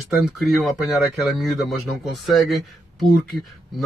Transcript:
Tanto queriam apanhar aquela miúda, mas não conseguem porque